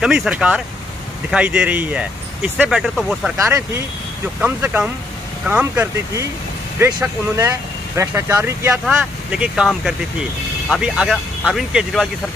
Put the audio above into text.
कमी सरकार दिखाई दे रही है। इससे बेटर तो वो सरकारें थी जो कम से कम काम करती थी। बेशक उन्होंने भ्रष्टाचार भी किया था लेकिन काम करती थी। अभी अगर अरविंद केजरीवाल की सरकार।